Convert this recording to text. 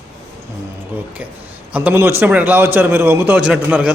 Okay. అంతకుముందు వచ్చినప్పుడు ఎట్లా వచ్చారు మీరు? వంగుతూ వచ్చినట్టున్నారు కదా.